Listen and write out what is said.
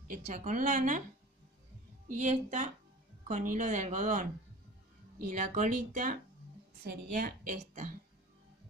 Hecha con lana y esta con hilo de algodón. Y la colita sería esta.